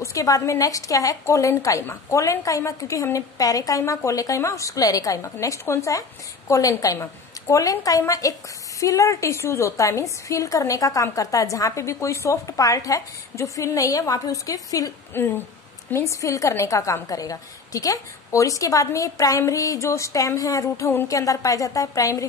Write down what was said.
उसके बाद में नेक्स्ट क्या है, कोलेनकाइमा। कोलेनकाइमा क्योंकि हमने पैरेकाइमा, कोलेकाइमा और स्क्लेरेकाइमा, नेक्स्ट कौन सा है, कोलेनकाइमा। कोलेनकाइमा एक फिलर टिश्यूज होता है, मीन्स फिल करने का काम करता है। जहां पे भी कोई सॉफ्ट पार्ट है जो फिल नहीं है वहां पे उसके fill means fill करने का काम करेगा, ठीक है। और इसके बाद में प्राइमरी जो स्टेम है, रूट है, उनके अंदर पाया जाता है। प्राइमरी।